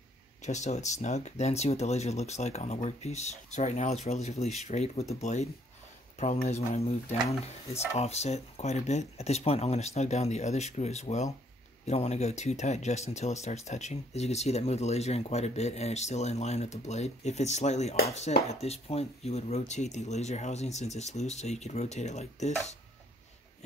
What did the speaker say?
just so it's snug. Then see what the laser looks like on the workpiece. So right now it's relatively straight with the blade. The problem is when I move down, it's offset quite a bit. At this point, I'm going to snug down the other screw as well. You don't want to go too tight just until it starts touching. As you can see, that moved the laser in quite a bit and it's still in line with the blade. If it's slightly offset at this point, you would rotate the laser housing since it's loose, so you could rotate it like this.